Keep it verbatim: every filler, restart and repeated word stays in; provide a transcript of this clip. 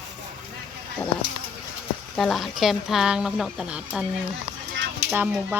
ตลาด ตลาดแคมทางเนาะพี่น้องตลาดอัน ตามหมู่บ้าน.